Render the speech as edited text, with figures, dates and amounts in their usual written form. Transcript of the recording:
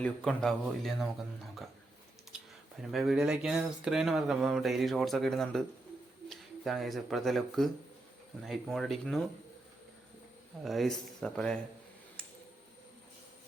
Look ഉണ്ടാവുമോ ഇല്ലയെന്ന് നമുക്കൊന്ന് നോക്കാം. അതിനുമ്പേ വീഡിയോ ലൈക്ക് ചെയ്യാനും സബ്സ്ക്രൈബ് ചെയ്യാനും മറക്കാം. അപ്പോൾ നമ്മൾ ഡെയിലി ഷോർട്സൊക്കെ ഇടുന്നുണ്ട്. ഇതാണ് ഗൈസ് ഇപ്പോഴത്തെ look. Night mode അടിക്കുന്നു ഗൈസ്. അപ്പോഴേ.